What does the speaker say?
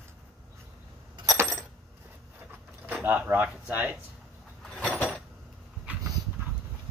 Not rocket science.